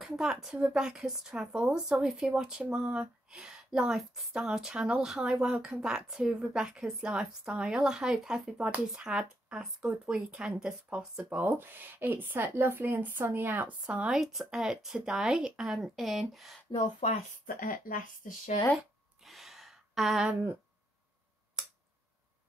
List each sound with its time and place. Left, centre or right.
0.0 s a woman's voice: centre
11.2 s speech: right
13.8 s speech: centre
19.2 s sigh: centre